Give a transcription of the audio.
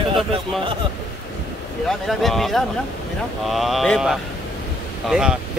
Otra vez más. Mira, mira, ve, mira, mira, mira. Ah. Ve, va. Ajá.